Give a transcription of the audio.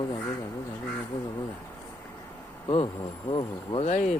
बघा बघा बघा बघा बघा बघा. हो हो हो हो, बघा हे.